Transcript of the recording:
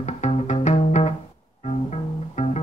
(no speech)